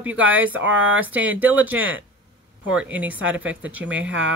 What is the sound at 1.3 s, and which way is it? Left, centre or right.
Speech, centre.